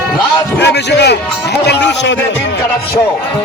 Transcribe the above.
রাজভোগকে দিন কাটাচ্ছ।